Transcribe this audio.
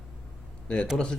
네, 돌았을.